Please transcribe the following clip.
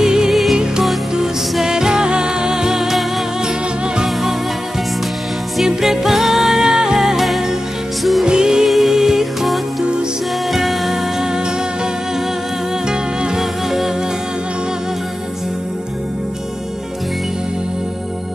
Hijo tú serás, siempre para él su hijo tú serás.